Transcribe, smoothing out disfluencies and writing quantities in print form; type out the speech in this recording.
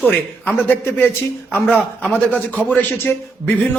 করে আমরা দেখতে পেয়েছি, আমাদের কাছে খবর এসেছে বিভিন্ন।